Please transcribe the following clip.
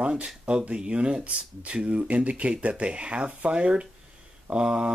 Front of the units to indicate that they have fired.